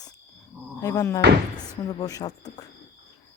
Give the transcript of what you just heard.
Hayvanların bir kısmını boşalttık.